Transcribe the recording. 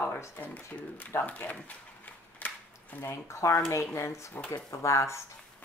into Dunkin'. And then car maintenance, we'll get the last.